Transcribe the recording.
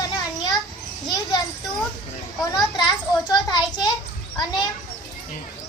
અને અન્ય જીવજંતુઓનો ત્રાસ ઓછો થાય છે અને.